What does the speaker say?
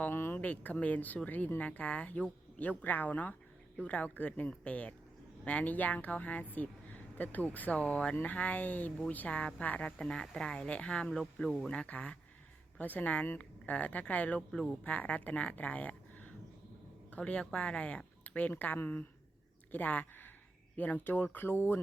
ของเด็กเขมรสุรินทร์นะคะ ยุคเราเนาะยุคเราเกิด18อันนี้ย่างเข้า50จะถูกสอนให้บูชาพระรัตนตรัยและห้ามลบหลู่นะคะ เพราะฉะนั้นถ้าใครลบหลู่พระรัตนตรัยอ่ะ เขาเรียกว่าอะไรอ่ะ เวรกรรม กิดา เวียนลองโจลคลูน